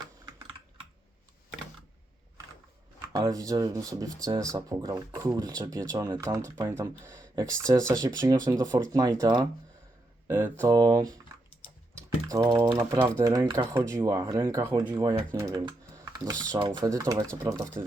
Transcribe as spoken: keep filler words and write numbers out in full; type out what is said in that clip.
Ale widzowie, bym sobie w C S a pograł. Kurczę pieczone. Tam to pamiętam, jak z C S a się przyniosłem do Fortnite'a, y, to... To naprawdę ręka chodziła. Ręka chodziła jak nie wiem. Do strzałów. Edytować co prawda wtedy.